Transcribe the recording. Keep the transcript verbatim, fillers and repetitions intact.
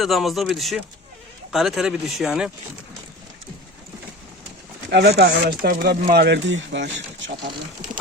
Damızlık bir dişi. Kaliteli bir dişi yani. Evet arkadaşlar, burada bir maverdi var. Çaparlı.